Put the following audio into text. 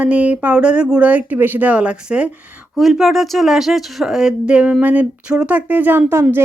মানে পাউডারের গুঁড়ো একটু বেশি দেওয়া লাগছে। হুইল পাউডার চলে আসে, মানে ছোটো থাকতে জানতাম যে।